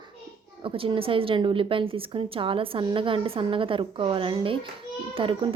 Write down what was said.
ఒక చిన్న సైజు 2 ఉల్లిపాయలు తీసుకొని చాలా సన్నగా అంటే సన్నగా తరుక్కోవాలండి. తరుక్కున్న.